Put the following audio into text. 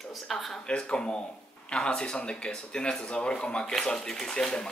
Ajá. Es como... Ajá, sí son de queso. Tiene este sabor como a queso artificial de